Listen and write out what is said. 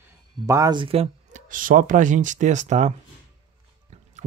Básica, só para a gente testar.